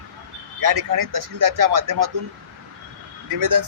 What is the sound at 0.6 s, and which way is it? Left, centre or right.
A man's voice, right.